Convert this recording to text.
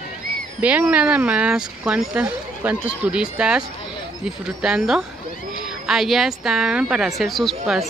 Vean nada más cuántos turistas disfrutando. Allá están para hacer sus